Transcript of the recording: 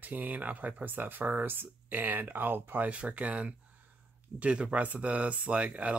I'll probably post that first, and I'll probably freaking do the rest of this like at a